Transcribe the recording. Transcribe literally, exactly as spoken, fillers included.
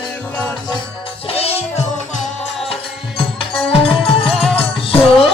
সেই।